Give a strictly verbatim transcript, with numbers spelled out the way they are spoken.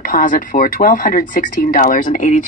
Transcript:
Deposit for twelve hundred sixteen dollars and eighty-two.